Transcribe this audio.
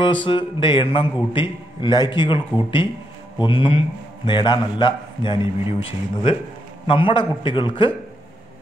സബ്സ്ക്രൈബേഴ്സിന്റെ എണ്ണം കൂട്ടി ലൈക്കുകൾ കൂട്ടി ഒന്നും നേടാനല്ല ഞാൻ ഈ വീഡിയോ ചെയ്യുന്നത്. നമ്മുടെ കുട്ടികൾക്ക്.